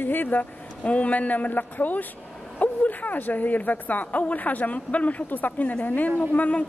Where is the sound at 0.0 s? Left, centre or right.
Left.